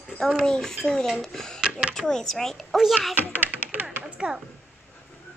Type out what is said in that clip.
Only food and your toys, right? Oh yeah, I forgot. Come on, let's go.